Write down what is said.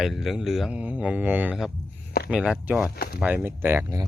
เหลืองๆงงๆนะครับ ไม่รัดยอดใบไม่แตกนะครับ